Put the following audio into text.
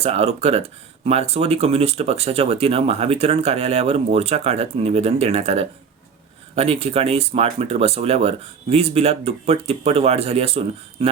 आरोप करत मार्क्सवादी कम्युनिस्ट पक्षाच्या वतीनं महावितरण कार्यालयावर मोर्चा काढत निवेदन देण्यात आलं. अनेक ठिकाणी स्मार्ट मीटर बसवल्यावर वीज बिलात दुप्पट तिप्पट वाढ झाली असून.